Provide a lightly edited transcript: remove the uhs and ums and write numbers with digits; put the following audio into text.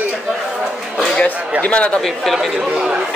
Oke guys, gimana tapi film ini?